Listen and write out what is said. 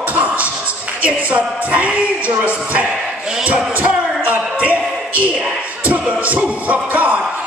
Conscience. It's a dangerous thing to turn a deaf ear to the truth of God.